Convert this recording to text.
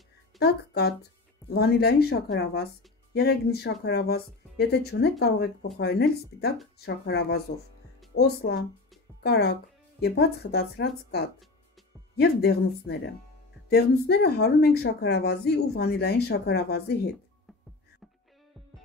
Տաք կաթ, վանիլային շաքարավազ, եղեգնի շաքարավազ, եթե չունեք, կարող եք փոխարինել սպիտակ շաքարավազով, օսլա, կարագ, եփած խտացրած կաթ և դեղնուցները։ Դեղնուցները հարում ենք շաքարավազի ու վանիլային շաքարավազի հետ։